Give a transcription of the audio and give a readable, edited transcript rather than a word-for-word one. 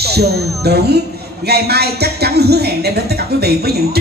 Đúng, ngày mai chắc chắn hứa hẹn đem đến tất cả quý vị với những.